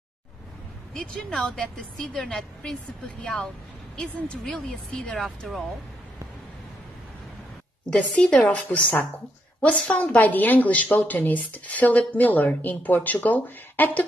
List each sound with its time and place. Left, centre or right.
0.9 s a woman's voice: centre
3.9 s a woman's voice: centre
8.1 s a woman's voice: left